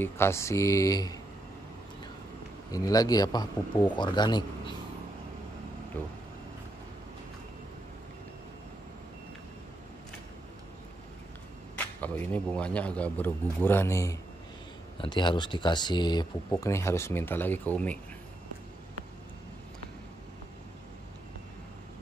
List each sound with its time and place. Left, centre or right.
0.0 s speech: centre
2.7 s speech: centre
11.7 s a man's voice: centre